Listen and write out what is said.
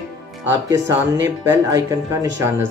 आपके सामने bell icon का निशान नजर।